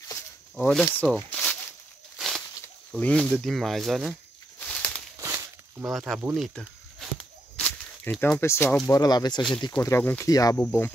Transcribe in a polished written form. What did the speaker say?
Olha só. Linda demais, olha. Como ela tá bonita. Então, pessoal, bora lá ver se a gente encontra algum quiabo bom.